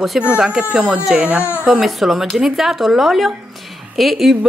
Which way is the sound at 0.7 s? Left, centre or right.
Centre.